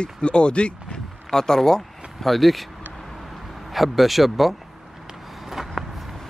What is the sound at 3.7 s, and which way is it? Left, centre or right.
Speech, centre.